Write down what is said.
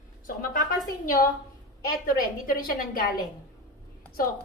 So, kung mapapansin nyo, eto rin, dito rin siya nanggaling. So,